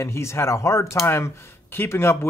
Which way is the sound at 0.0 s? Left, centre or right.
Left.